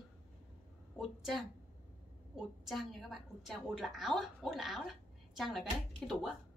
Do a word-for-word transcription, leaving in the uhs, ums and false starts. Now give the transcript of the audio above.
옷장, 옷장 nha các bạn. 옷장, 옷 là áo á, 옷 là áo đó, trang là cái cái tủ á.